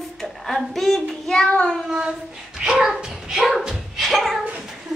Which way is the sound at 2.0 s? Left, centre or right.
Centre.